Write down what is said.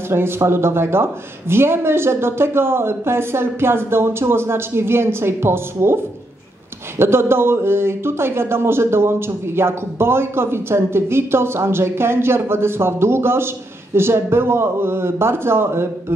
Stronnictwa Ludowego. Wiemy, że do tego PSL Piast dołączyło znacznie więcej posłów. Tutaj wiadomo, że dołączył Jakub Bojko, Wincenty Witos, Andrzej Kędzior, Władysław Długosz, że było bardzo